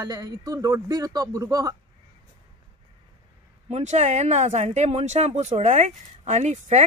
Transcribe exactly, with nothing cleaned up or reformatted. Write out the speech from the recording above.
हितून दोड्डीर तो भुरगो. मनशां येना, जाणटे मनशां पू सोडाय आनी फॅक्ट.